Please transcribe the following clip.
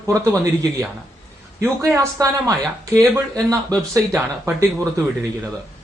പുറത്തു വന്നിരിക്കുകയാണ്. UK ആസ്ഥാനമായ കേബിൾ എന്ന വെബ്സൈറ്റാണ് പട്ടിക പുറത്തുവിട്ടിരിക്കുന്നത്.